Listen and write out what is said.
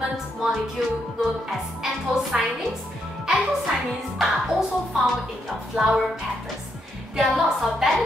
Molecule known as anthocyanins. Anthocyanins are also found in your flower petals. There are lots of benefits.